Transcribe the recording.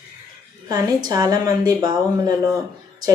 కానీ చాలామంది భావములలో.